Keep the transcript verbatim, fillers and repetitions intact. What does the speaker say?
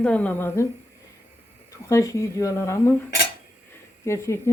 De anlamadım. Tukaş diyorlar ama gerçekten.